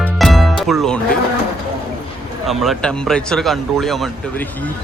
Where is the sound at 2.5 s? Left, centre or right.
Centre.